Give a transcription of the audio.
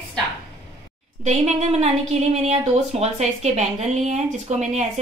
Start. दही बैंगन बनाने के लिए मैंने यहाँ दो स्मॉल साइज के बैंगन लिए हैं, जिसको मैंने ऐसे